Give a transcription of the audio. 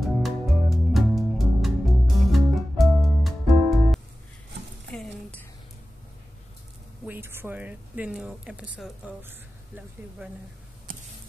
And wait for the new episode of Lovely Runner.